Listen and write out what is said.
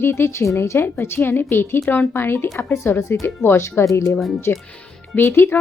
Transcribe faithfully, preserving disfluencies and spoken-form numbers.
રીતે છીણાઈ જાય પછી એને બેથી ત્રણ પાણીથી આપણે સરસ રીતે વોશ કરી લેવાનું છે. બેથી ત્રણ.